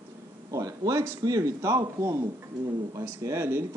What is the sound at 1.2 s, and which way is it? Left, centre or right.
Speech, right.